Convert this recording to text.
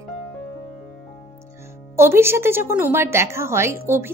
অভির সাথে যখন উমার দেখা হয়, অভি